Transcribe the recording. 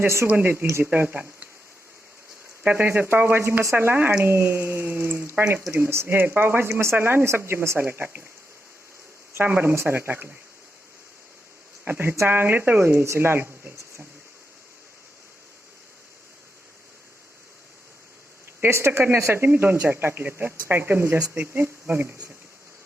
म्हणजे सुगंध येते ह्याची तळताना. का तर ह्याच्यात पावभाजी मसाला आणि पाणीपुरी मसाला, हे पावभाजी मसाला आणि सब्जी मसाला टाकला, सांबार मसाला टाकला. आता हे चांगले तळू यायचे, लाल होऊ द्यायचे चांगले. टेस्ट करण्यासाठी मी 2-4 टाकले, तर काय कमी जास्त येते बघण्यासाठी.